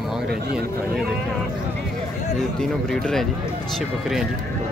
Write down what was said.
मांग रहे हैं जी इनका। ये देखें आप, ये तीनों ब्रीडर हैं जी, अच्छे बकरे हैं जी।